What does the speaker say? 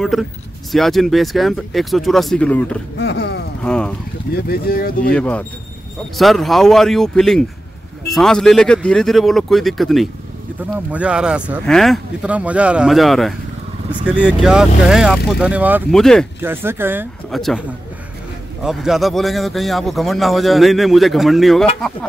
Kilometre, Siachen base camp 184 kilometre. हाँ ये भेजिएगा ये बात। Sir how are you feeling? सांस ले लेके धीरे धीरे बोलो, कोई दिक्कत नहीं। इतना मजा आ रहा है सर। हैं? इतना मजा आ रहा है। मजा आ रहा है। इसके लिए क्या कहें आपको धन्यवाद। मुझे कैसे कहें? अच्छा, आप ज्यादा बोलेंगे तो कहीं आपको घमंड ना हो जाए। नहीं नहीं, मुझे घमंड नहीं होगा।